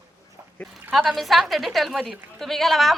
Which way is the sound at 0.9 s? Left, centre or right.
Centre.